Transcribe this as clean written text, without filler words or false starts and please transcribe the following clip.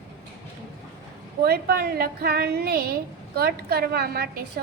કોઈ પણ લખાણને કટ કરવા માટે.